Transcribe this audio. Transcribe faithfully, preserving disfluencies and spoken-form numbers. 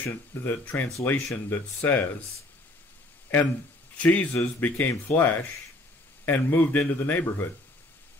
The translation that says, and Jesus became flesh and moved into the neighborhood.